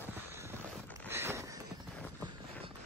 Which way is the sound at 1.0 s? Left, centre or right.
Right.